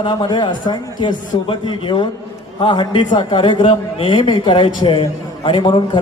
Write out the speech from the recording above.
मध्ये असंख्य सोबती घेऊन हा हंडीचा कार्यक्रम नेहमी करायचे आणि म्हणून.